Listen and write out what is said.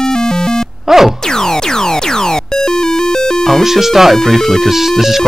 Oh! I'm just going to start it briefly because this is quite